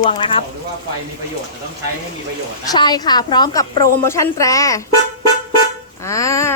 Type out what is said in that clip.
วงนะครับ บอกด้วยว่าไฟมีประโยชน์แต่ต้องใช้ให้มีประโยชน์นะ ใช่ค่ะ พร้อมกับโปรโมชั่นแตร